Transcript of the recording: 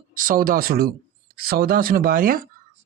సౌదాసుడు. సౌదాసుని భార్య